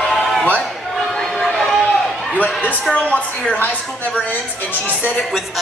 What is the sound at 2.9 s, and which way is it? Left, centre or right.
Speech, centre.